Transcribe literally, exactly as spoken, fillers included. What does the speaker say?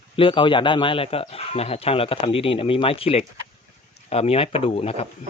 เลือกเอาอยากได้ไม้อะไรก็นะฮะช่างเราก็ทำที่นี่นะมีไม้ขี้เหล็ก เอ่อมีไม้ประดู่นะครับ